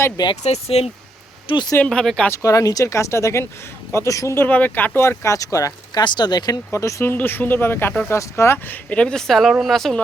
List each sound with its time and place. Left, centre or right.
0.2 s speech: left
1.8 s speech: centre
2.3 s speech: left
4.4 s speech: left
5.0 s speech: left
6.0 s speech: left
6.7 s speech: left
7.0 s speech: left
8.1 s speech: left
8.5 s speech: left
9.0 s speech: centre